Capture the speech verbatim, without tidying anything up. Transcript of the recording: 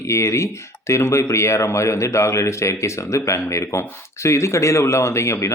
ஏறி திரும்ப இப்படி ஏற மாதிரி வந்து talk ladder stair case வந்து பிளான் பண்ணியிருக்கோம். ஸோ இதுக்கடியில் உள்ள வந்தீங்க அப்படின்னா.